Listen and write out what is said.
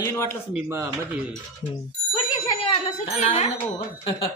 येईन वाटलंच मी मध्ये. पुढच्या शनिवारला सुट्टी आहे ना? काय नाराज नको होऊ बरं.